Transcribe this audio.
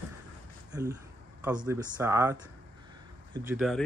قصدي بالساعات الجدارية.